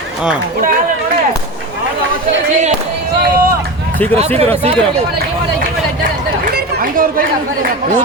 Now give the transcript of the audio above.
ஆ, சீக்கிரம் சீக்கிரம் சீக்கிரம். அங்க ஒரு பைக்.